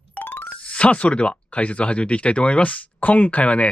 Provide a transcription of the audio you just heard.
さあ、それでは解説を始めていきたいと思います。今回はね、